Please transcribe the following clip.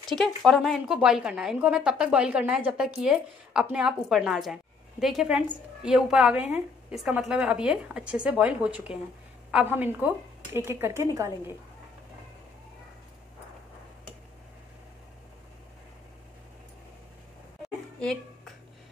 ठीक है, और हमें इनको बॉईल करना है। इनको हमें तब तक बॉईल करना है जब तक ये अपने आप ऊपर ना आ जाए। देखिए फ्रेंड्स, ये ऊपर आ गए हैं, इसका मतलब है अब ये अच्छे से बॉईल हो चुके हैं। अब हम इनको एक एक करके निकालेंगे। एक।